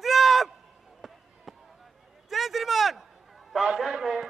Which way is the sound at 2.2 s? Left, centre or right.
Centre.